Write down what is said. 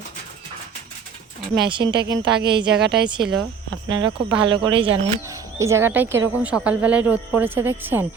মেশিনটা কিন্তু আগে এই জায়গাটাই ছিল, আপনারা খুব ভালো করেই জানেন। এই জায়গাটায় কীরকম সকালবেলায় রোদ পড়েছে দেখছেন।